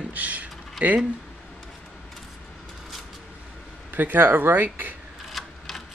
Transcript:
In, pick out a rake.